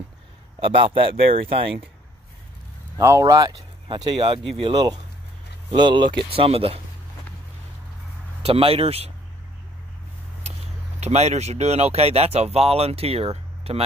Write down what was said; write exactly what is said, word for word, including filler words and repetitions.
About that very thing. All right, I tell you, I'll give you a little, little look at some of the tomatoes. Tomatoes are doing okay. That's a volunteer tomato.